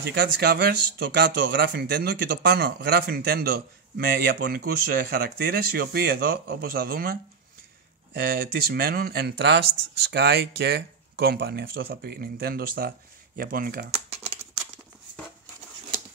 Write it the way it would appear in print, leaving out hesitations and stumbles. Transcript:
Αρχικά τις covers, το κάτω γράφει Nintendo και το πάνω γράφει Nintendo με ιαπωνικούς χαρακτήρες, οι οποίοι εδώ, όπως θα δούμε, τι σημαίνουν: Entrust, Sky και Company. Αυτό θα πει Nintendo στα ιαπωνικά.